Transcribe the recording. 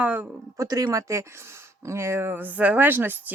потримати, в залежності.